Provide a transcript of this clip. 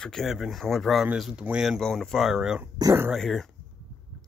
For camping. Only problem is with the wind blowing the fire around right here.